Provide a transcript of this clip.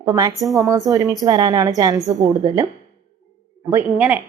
അപ്പോൾ മാത്സും കൊമേഴ്സും ഒരുമിച്ച് വരാനാണ് ചാൻസ് കൂടുതൽ. അപ്പോൾ ഇങ്ങനെ.